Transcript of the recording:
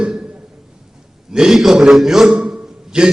Neyi kabul etmiyor?